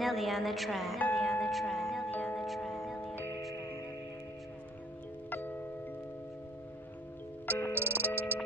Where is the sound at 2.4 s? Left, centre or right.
Centre.